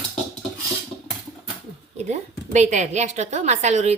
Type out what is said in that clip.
ಇದು ಬೇಯ್ತಾ ಇರಲಿ. ಅಷ್ಟೊತ್ತು ಮಸಾಲೆ.